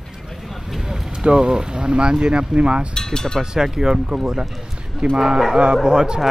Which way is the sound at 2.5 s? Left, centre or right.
Right.